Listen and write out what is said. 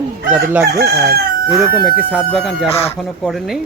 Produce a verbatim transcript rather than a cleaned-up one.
যাদের লাগবে। আর এরকম একটি ছাদ বাগান যারা এখনও করেননি।